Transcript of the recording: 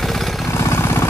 (no speech)